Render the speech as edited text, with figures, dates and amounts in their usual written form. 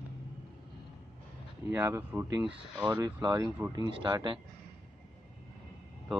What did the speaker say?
यहाँ पे फ्रूटिंग और भी flowering fruiting start है। तो।